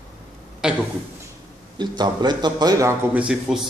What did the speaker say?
Ecco qui, il tablet apparirà come se fosse